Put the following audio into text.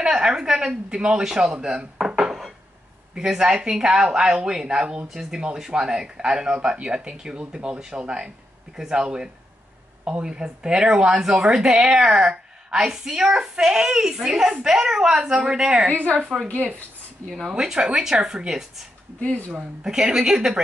Are we gonna demolish all of them? Because I think I'll win. I will just demolish one egg. I don't know about you. I think you will demolish all 9 because I'll win. Oh, you have better ones over there. I see your face. You have better ones over there. These are for gifts, you know. Which are for gifts? This one. But can we give the